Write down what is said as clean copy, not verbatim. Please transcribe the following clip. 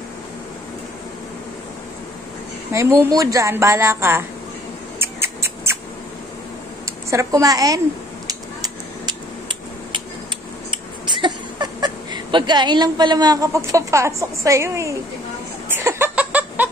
May mumu dyan, bala ka. Sarap kumain. Pagkain lang pala makakapagpapasok sa'yo eh.